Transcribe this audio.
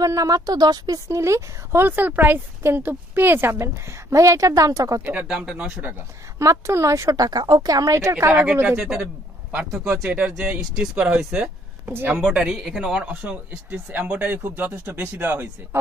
না, মাত্র 10 পিস নিলেই হোলসেল প্রাইস কিন্তু পেয়ে যাবেন। ভাই, এটার দামটা কত? এটার দামটা 900 টাকা। মাত্র 900 টাকা। ওকে, আমরা এটার কালারগুলো দেখব। পার্থক্য হচ্ছে এটার যে স্টিচ করা হয়েছে এমব্রয়ডারি, এখানে স্টিচ এমব্রয়ডারি খুব যথেষ্ট বেশি দেওয়া হয়েছে।